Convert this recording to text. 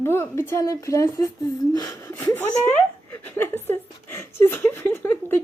Bu bir tane prenses dizinin. Bu ne? Prenses çizgi filmindeki.